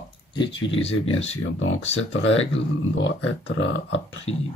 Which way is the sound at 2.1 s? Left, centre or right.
Left.